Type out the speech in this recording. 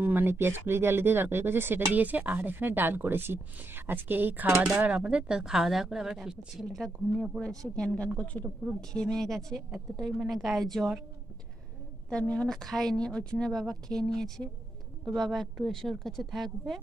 মানে পেঁয়াজ কলি দিয়ে আলু দিয়ে তরকারি করেছে সেটা দিয়েছে, আর এখানে ডাল করেছি। আজকে এই খাওয়া দাওয়ার আমাদের, তা খাওয়া দাওয়া করে আবার ফিরছি। ছেলেটা ঘুমিয়ে পড়েছে, জ্ঞান জ্ঞান করছিল, পুরো ঘেমে গেছে, এতটাই মানে গায়ে জ্বর। তা আমি এখনো খাইনি, ওর জন্য বাবা খেয়ে নিয়েছে। ওর বাবা একটু এসে ওর কাছে থাকবে।